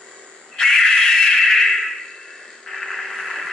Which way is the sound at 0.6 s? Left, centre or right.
Centre.